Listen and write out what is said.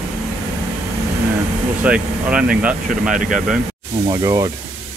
Yeah, we'll see. I don't think that should have made it go boom. Oh my God.